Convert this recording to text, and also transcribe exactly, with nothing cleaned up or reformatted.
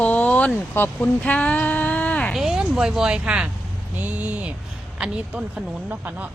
คนขอบคุณค่ะ เอ็นบ่อยๆค่ะ นี่ อันนี้ต้นขนุนเนาะค่ะเนาะ